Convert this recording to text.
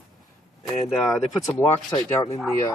And they put some Loctite down in the